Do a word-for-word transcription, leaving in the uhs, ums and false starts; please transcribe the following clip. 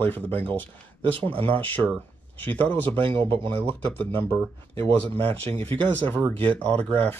Play for the Bengals. This one, I'm not sure. She thought it was a Bengal, but when I looked up the number, it wasn't matching. If you guys ever get autographed